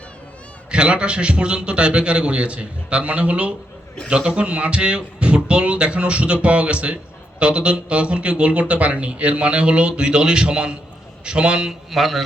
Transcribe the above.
খেলাটা শেষ পর্যন্ত টাইব্রেকারে গড়িয়েছে। তার মানে হলো যতক্ষণ মাঠে ফুটবল দেখানোর সুযোগ পাওয়া গেছে ততক্ষণ কেউ গোল করতে পারেনি। এর মানে হলো দুই দলই সমান সমান।